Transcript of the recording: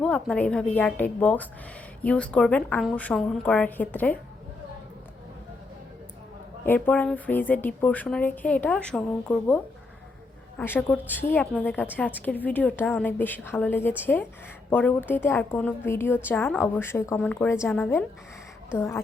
আপনারা এইভাবে airtight box use করবেন আঙুর সংগ্রহণ করার ক্ষেত্রে। এরপর আমি ফ্রিজের ডিপ পোর্শনে রেখে এটা সংগ্রহণ করব। আশা করছি আপনাদের কাছে আজকের ভিডিওটা অনেক বেশি ভালো লেগেছে। পরবর্তীতে আর কোনো ভিডিও চান অবশ্যই কমেন্ট করে জানাবেন। তো।